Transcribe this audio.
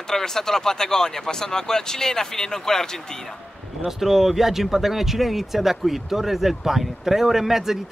Attraversato la Patagonia, passando da quella cilena, finendo in quella argentina. Il nostro viaggio in Patagonia cilena inizia da qui, Torres del Paine, 3 ore e mezza di